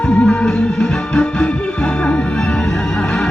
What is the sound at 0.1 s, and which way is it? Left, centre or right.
Music, centre.